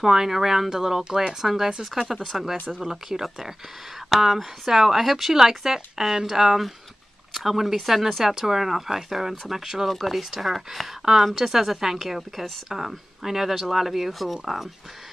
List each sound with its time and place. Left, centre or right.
0.0 s speech: centre
9.8 s speech: centre